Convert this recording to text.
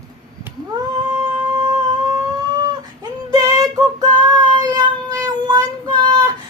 Ah, hindi ko kayang iwan ka.